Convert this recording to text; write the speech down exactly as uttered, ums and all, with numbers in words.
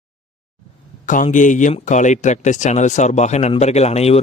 காங்கேயம் காலை tractors channel சார்பாக நண்பர்கள் அனைவருக்கும்.